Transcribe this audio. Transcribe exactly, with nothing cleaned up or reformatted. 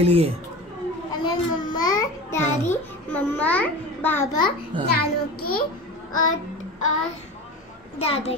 लिए? हमें मम्मा, दादी, मम्मा, बाबा, नानू की और और दादा।